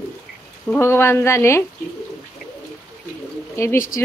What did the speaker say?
ভগবান জানে। এই বৃষ্টির।